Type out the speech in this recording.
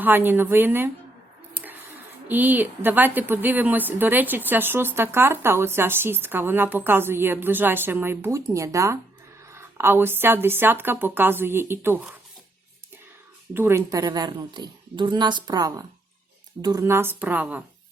Погані новини. І давайте подивимось, до речі, ця шоста карта, оця шістка, вона показує ближайше майбутнє, да? А ось ця десятка показує итог. Дурень перевернутий. Дурна справа. Дурна справа.